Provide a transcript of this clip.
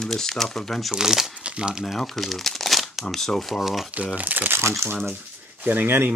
This stuff eventually, not now because I'm so far off the punchline of getting any.